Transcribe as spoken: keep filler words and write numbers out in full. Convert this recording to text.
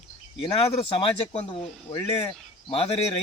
ಏನಾದರೂ ಸಮಾಜಕ್ಕೊಂದು ಒಳ್ಳೆ ಮಾದರಿ.